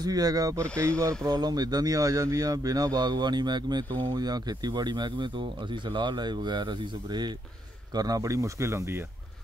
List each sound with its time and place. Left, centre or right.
0.0 s speech: right
7.9 s speech: right